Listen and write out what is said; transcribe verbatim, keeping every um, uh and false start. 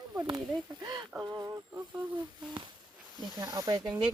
พอดีเลยค่ะโอ้ นี่ค่ะ เอาไปจังเล็ก